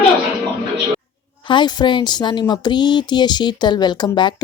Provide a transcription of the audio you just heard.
Hi friends, ನಾನು ನಿಮ್ಮ ಪ್ರೀತಿಯ ಶೀತಲ್. Welcome back to.